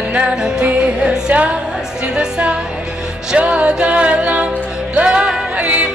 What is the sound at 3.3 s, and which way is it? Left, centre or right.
Music, right.